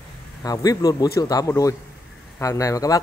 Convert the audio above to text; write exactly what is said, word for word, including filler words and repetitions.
Hàng vi ai pi luôn, bốn triệu tám một đôi. Hàng này mà các bác.